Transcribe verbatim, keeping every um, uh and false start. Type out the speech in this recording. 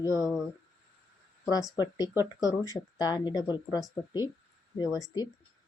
क्रॉसपट्टी cut करू शकता आणि डबल क्रॉसपट्टी व्यवस्थित.